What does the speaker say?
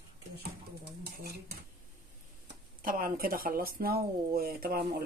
كده شكله وبعدين صوري. طبعا كده خلصنا، وطبعا.